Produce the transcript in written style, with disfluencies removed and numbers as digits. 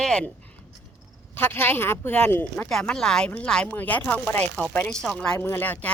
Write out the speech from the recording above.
ทักทายหาเพื่อนเนาะจ้า มันหลายมื้อยายทองบ่ได้เข้าไปในช่องหลายมื้อแล้วจ้า